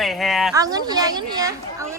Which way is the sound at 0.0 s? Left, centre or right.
Centre.